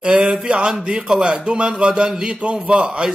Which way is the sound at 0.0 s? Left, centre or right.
Right.